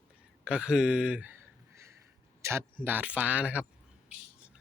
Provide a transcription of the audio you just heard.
ก็คือ ชั้นดาดฟ้านะครับ